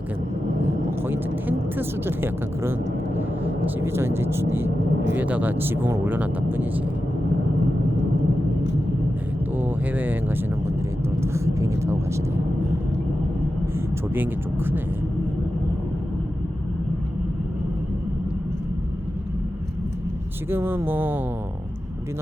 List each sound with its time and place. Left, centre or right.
0.6 s vehicle: right
3.8 s speech: right
9.6 s speech: right
11.2 s speech: right
13.7 s speech: right
20.5 s speech: right